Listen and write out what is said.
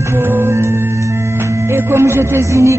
Et comme j'étais unique.